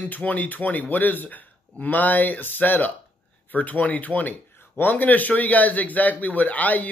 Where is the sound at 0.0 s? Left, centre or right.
Left.